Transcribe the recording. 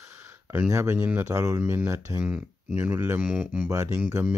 Ali ɲaa be ɲiŋ nataaloolu miŋ na teŋ, ɲinnu le mu n baadiŋ Gambiya.